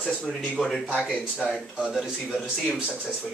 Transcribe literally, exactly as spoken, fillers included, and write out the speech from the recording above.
Successfully decoded packets that uh, the receiver received successfully.